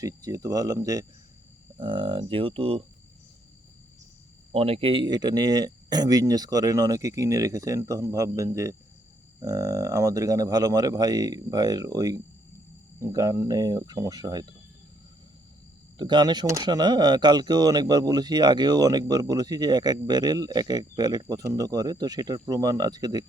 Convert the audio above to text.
দিচ্ছে। তো ভাবলাম যে যেহেতু অনেকেই এটা নিয়ে বিজনেস করেন, অনেকে কিনে রেখেছেন, তখন ভাববেন যে আমাদের গানে ভালো মারে, ভাইয়ের ওই গানে সমস্যা হয়তো। তো গানের সমস্যা না, কালকেও অনেকবার বলেছি, আগেও অনেকবার বলেছি যে এক এক ব্যারেল এক এক প্যালেট পছন্দ করে। তো সেটার প্রমাণ আজকে।